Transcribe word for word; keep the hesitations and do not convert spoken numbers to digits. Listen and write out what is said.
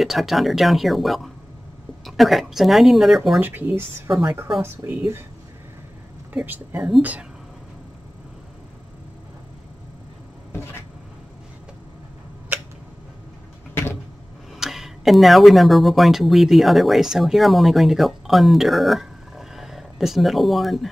Get tucked under. Down here will. Okay, so now I need another orange piece for my cross weave. There's the end. And now remember, we're going to weave the other way. So here I'm only going to go under this middle one.